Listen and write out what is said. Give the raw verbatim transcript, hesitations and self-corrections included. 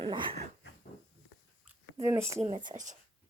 Wymyślimy coś.